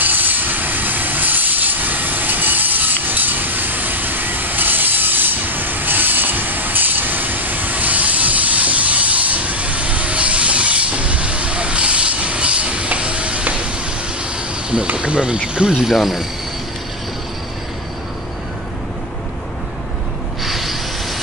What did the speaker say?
And they're working on a jacuzzi down there.